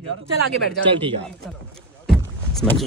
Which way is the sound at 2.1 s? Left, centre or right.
Centre.